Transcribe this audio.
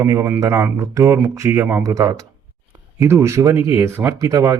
ಬಂಧನಾನ್ ಮೃತ್ಯೋರ್ಮುಕ್ಷೀಯಮಾಮೃತಾತ್. ಇದು ಶಿವನಿಗೆ ಸಮರ್ಪಿತವಾಗಿ.